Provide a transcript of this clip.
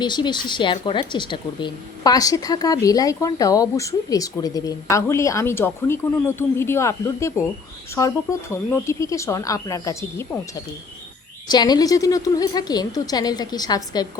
বেশি বেশি শেয়ার করার চেষ্টা করবেন। পাশে থাকা বেল আইকনটাও অবশ্যই প্রেস করে দেবেন, তাহলে আমি যখনই কোনো নতুন ভিডিও আপলোড দেব সর্বপ্রথম নোটিফিকেশন আপনার কাছে গিয়ে পৌঁছাবে। চ্যানেলে যদি নতুন হয়ে থাকেন তো চ্যানেলটাকে সাবস্ক্রাইব।